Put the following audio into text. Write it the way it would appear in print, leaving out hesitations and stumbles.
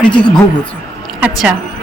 বাড়ি থেকে ভোগ হতো। আচ্ছা।